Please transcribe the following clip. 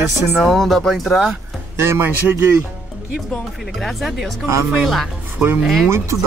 Senão não dá pra entrar. E aí, mãe, cheguei. Que bom, filho, graças a Deus. Como que foi lá? Foi muito da